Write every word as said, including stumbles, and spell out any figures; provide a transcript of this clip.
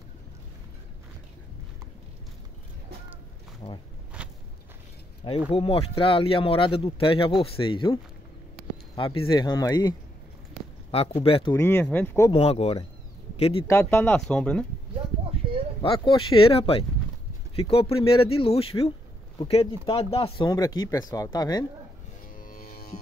Ó. Aí eu vou mostrar ali a morada do Tejo a vocês, viu? A bezerrama aí. A coberturinha, vendo? Ficou bom agora. Porque de tarde tá na sombra, né? E a cocheira. A cocheira, rapaz. Ficou primeira de luxo, viu? Porque de tarde dá sombra aqui, pessoal. Tá vendo?